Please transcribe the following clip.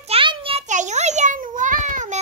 Yan, yan, yan, wow!